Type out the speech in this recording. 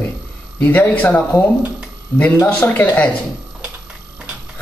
لذلك سنقوم بالنشر كالآتي.